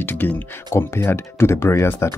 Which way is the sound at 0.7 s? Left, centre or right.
Left.